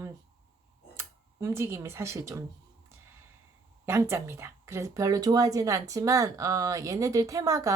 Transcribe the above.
움직임이 사실 좀 양자입니다. 그래서 별로 좋아하지는 않지만 얘네들 테마가.